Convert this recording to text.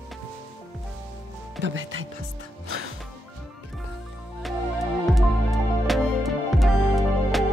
Vabbè, dai, basta.